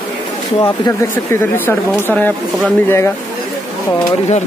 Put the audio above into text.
तो आप इधर देख सकते हैं, इधर भी शर्ट बहुत सारा है, आपको कपड़ा मिल जाएगा। और इधर।